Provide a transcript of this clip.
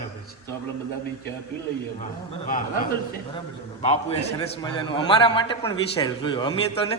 તો આપણે બધા બી ચા પી લઈએ. બરાબર છે. બાપુએ સરસ મજાનું અમારા માટે પણ વિષય જોયો. અમે તો.